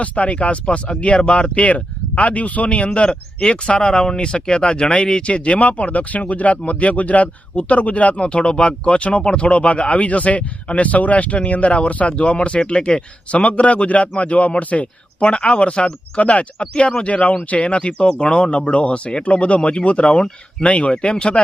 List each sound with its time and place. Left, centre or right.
0.0 s speech: left
15.2 s speech: left